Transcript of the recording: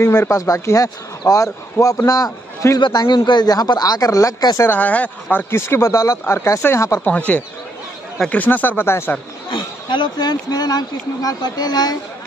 मेरे पास बाकी है और वो अपना फील बताएंगे, उनको यहाँ पर आकर लग कैसे रहा है और किसकी बदौलत और कैसे यहाँ पर पहुँचे। कृष्णा सर बताएं sir. Hello friends, मेरा नाम कृष्ण कुमार पटेल है।